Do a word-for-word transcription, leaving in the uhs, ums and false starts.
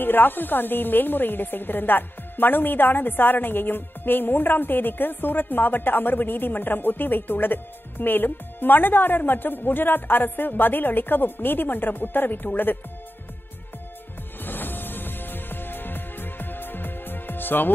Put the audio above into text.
ராகுல் காந்தி மேல்முறையீடு செய்திருந்தார். மனு மீதான விசாரணையையும் மே மூன்றாம் தேதிக்கு சூரத் மாவட்ட அமர்வு நீதிமன்றம் ஒத்திவைத்துள்ளது. மேலும் மனுதாரர் மற்றும் குஜராத் அரசு பதில் அளிக்கவும் நீதிமன்றம் உத்தரவிட்டுள்ளது.